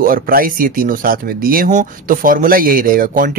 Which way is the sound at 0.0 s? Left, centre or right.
Right.